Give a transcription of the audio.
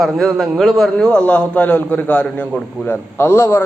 പറഞ്ഞു നിങ്ങൾ പറഞ്ഞു അള്ളാഹു താല ഓൽക്കൊരു കാരുണ്യം കൊടുക്കൂല. അള്ളാഹ്.